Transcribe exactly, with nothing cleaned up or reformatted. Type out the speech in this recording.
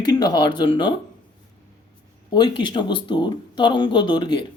বিকীর্ণ হওয়ার জন্য ওই কৃষ্ণ বস্তুর তরঙ্গ দৈর্ঘ্যের।